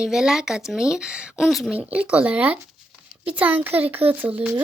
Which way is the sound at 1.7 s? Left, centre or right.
Right.